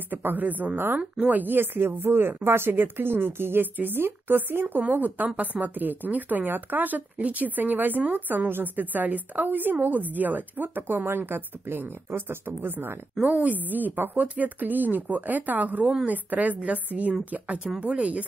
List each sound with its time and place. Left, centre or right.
0.1 s speech: right
13.2 s speech: right
14.2 s speech: right